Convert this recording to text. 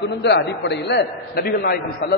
அடிப்படையில் நபிகள் நாயகம்.